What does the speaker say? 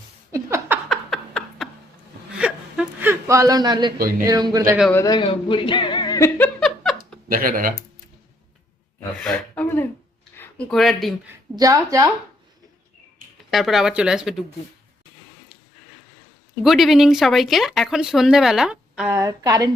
ভালো নাহলে কই নেই। এরকম করে দেখাবো, দেখো ভুঁড়ি। দেখা দেখা। আমাদের ঘোড়ার ডিম, যাও যাও, তারপর আবার চলে আসবে ডুগু। গুড ইভিনিং সবাইকে। এখন সন্ধেবেলা আর কারেন্ট।